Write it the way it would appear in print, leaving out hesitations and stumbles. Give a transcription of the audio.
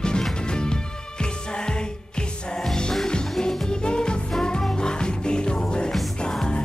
Chi sei? Chi sei? Amore libero sai. Ma dimmi dove stai.